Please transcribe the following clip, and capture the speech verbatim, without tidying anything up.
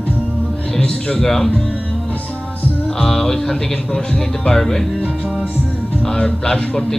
Instagram, ওইখান থেকে information নিতে পারবেন। আর ব্লাশ করতে।